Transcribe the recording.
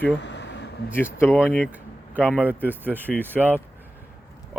Дістронік, камера 360.